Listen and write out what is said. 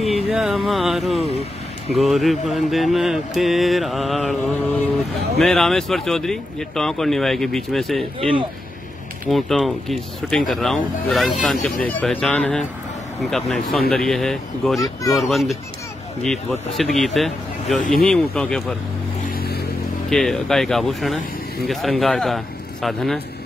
मारो गोरबंद नखराड़ो। मैं रामेश्वर चौधरी ये टोंक और निवाई के बीच में से इन ऊँटों की शूटिंग कर रहा हूँ, जो राजस्थान की अपनी एक पहचान है, इनका अपना एक सौंदर्य है। गोरबंद गीत बहुत प्रसिद्ध गीत है, जो इन्हीं ऊँटों के ऊपर का एक आभूषण है, इनके श्रृंगार का साधन है।